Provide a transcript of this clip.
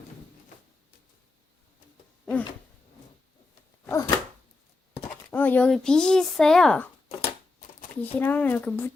여기 빗이 있어요. 빗이랑 이렇게.